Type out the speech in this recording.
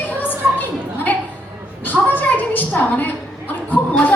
He was talking. মানে ভাবা যায় জিনিসটা, মানে মানে খুব মজা।